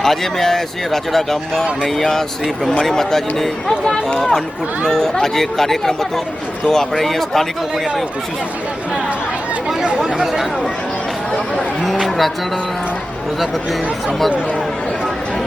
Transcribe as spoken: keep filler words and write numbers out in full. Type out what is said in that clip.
આજે અમે આવ્યા છીએ રાચરડા ગામમાં અને અહીંયા શ્રી બ્રહ્માણી માતાજીની અ, અન્નકૂટનો આજે કાર્યક્રમ હતો, તો આપણે અહીંયા સ્થાનિક લોકોને આપણે પૂછીશું. નમસ્કાર, હું રાચરડા પ્રજાપતિ સમાજનો.